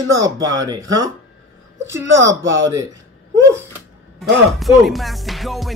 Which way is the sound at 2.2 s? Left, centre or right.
Right.